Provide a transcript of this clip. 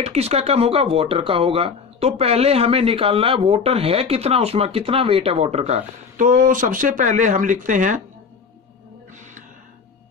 किसका कम होगा? वाटर का होगा। तो पहले हमें निकालना है वाटर है कितना, उसमें कितना वेट है वाटर का। तो सबसे पहले हम लिखते हैं।